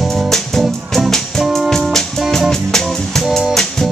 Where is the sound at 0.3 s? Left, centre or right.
Centre.